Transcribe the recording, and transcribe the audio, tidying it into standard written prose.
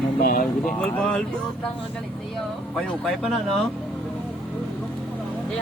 Mahal gid. Mahal, mahal. Utang nga galit niyo. Ukay-ukay pa na, no?